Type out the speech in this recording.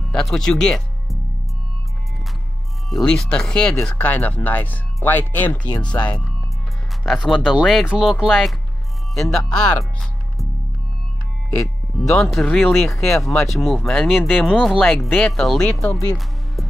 That's what you get. At least the head is kind of nice. Quite empty inside. That's what the legs look like and the arms. It don't really have much movement. I mean, they move like that a little bit.